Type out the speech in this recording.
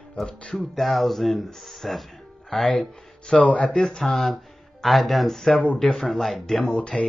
of 2007. All right. So at this time, I had done several different like demo tapes.